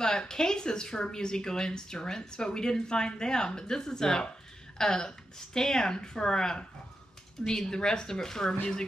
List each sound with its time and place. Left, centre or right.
0.0 s speech: centre